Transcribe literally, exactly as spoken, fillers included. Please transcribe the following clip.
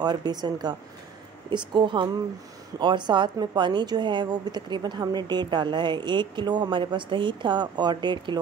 और बेसन का। इसको हम और साथ में पानी जो है वो भी तकरीबन हमने डेढ़ डाला है। एक किलो हमारे पास दही था और डेढ़ किलो।